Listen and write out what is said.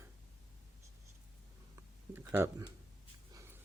ครับ